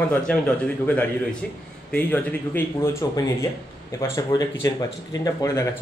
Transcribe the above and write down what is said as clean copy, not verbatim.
আমার দরজা, আমি দরজা দিয়ে ঢুকে দাঁড়িয়ে রয়েছি। তো এই দরজা দিয়ে ঢুকে এই পুরো হচ্ছে ওপেন এরিয়া। এ পাশটা পুরোটা কিচেন পাচ্ছি, কিচেনটা পরে দেখাচ্ছি।